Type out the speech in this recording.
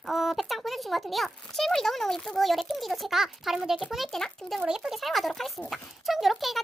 100장 보내주신 것 같은데요. 실물이 너무너무 예쁘고 이 wrapping지도 제가 다른 분들께 보낼 때나 등등으로 예쁘게 사용하도록 하겠습니다. 총 이렇게.